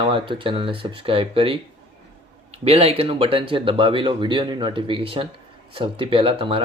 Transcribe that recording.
નવા તો ચેનલને સબસ્ક્રાઈબ કરી બેલ આઇકનનું બટન છે દબાવી લો, વિડીયોની નોટિફિકેશન સૌથી પહેલાં તમારા.